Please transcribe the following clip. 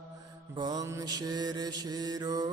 বংশের শিরো।